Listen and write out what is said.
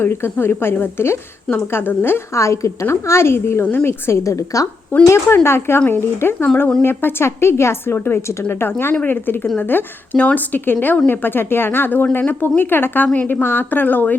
ഒഴുക്കുന്ന ഒരു പരുവത്തിൽ നമുക്കതൊന്ന് ആയി കിട്ടണം. ആ രീതിയിലൊന്ന് മിക്സ് ചെയ്തെടുക്കാം. ഉണ്ണിയപ്പം ഉണ്ടാക്കാൻ വേണ്ടിയിട്ട് നമ്മൾ ഉണ്ണിയപ്പ ചട്ടി ഗ്യാസിലോട്ട് വെച്ചിട്ടുണ്ട് കേട്ടോ. ഞാനിവിടെ എടുത്തിരിക്കുന്നത് നോൺ സ്റ്റിക്കിന്റെ ഉണ്ണിയപ്പ ചട്ടിയാണ്. അതുകൊണ്ട് തന്നെ പൊങ്ങിക്കിടക്കാൻ വേണ്ടി മാത്രമുള്ള ഓയിൽ.